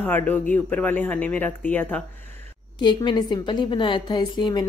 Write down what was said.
Hard होगी, ऊपर वाले खाने में रख दिया था। केक मैंने सिंपल ही बनाया था, इसलिए मैंने।